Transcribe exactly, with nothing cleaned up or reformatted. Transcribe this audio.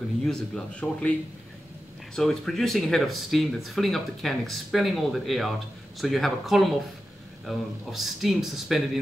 Going to use a glove shortly. So it's producing a head of steam that's filling up the can, expelling all that air out. So you have a column of, uh, of steam suspended in.